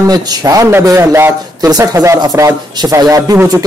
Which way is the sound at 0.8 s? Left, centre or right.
Right.